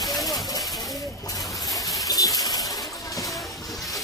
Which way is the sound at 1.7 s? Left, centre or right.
Left.